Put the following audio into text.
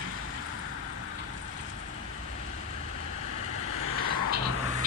(no speech)